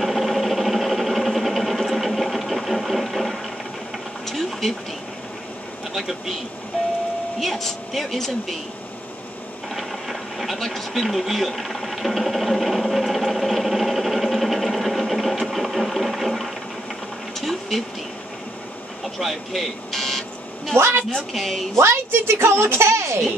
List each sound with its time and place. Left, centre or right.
0.0 s a sound: centre
4.3 s vehicle: centre
5.9 s speech: centre
7.3 s speech: centre
9.8 s a sound: centre
19.1 s buzzer: centre
20.7 s a woman's voice: right
21.3 s speech: centre
21.8 s a woman's voice: right